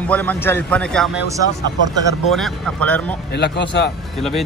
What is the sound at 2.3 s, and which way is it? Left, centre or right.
Speech, centre.